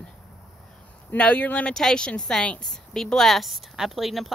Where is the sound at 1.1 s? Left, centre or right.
Left.